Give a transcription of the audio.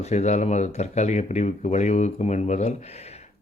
செய்தாலும் அது தற்காலிக பிரிவுக்கு வழிவகுக்கும் என்பதால்.